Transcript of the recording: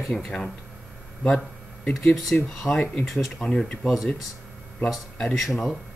Checking account, but it gives you high interest on your deposits plus additional